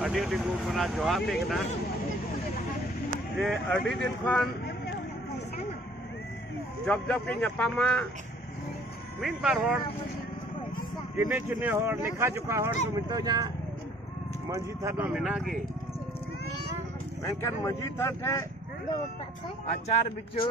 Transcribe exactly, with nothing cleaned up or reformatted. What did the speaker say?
अड़ी अड़ी गुण जोहार पे कना जे अड़ी दिन खान जब जब के न्यापामा मिन बार हर गिने चुने हर लेखा जोखा हर को मितोnya मांझी थान मा मेना गे मेनखान मांझी थान ठे आचार विचार।